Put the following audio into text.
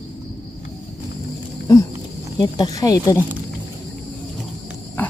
เห็ดตะไคร้ตัวนี้